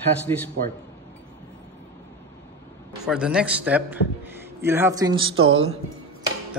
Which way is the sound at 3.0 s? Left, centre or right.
Centre.